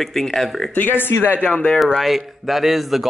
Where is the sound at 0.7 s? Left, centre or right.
Left.